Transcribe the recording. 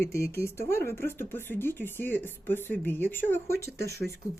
Якийсь товар, ви просто посудіть усі по собі. Якщо ви хочете щось купити,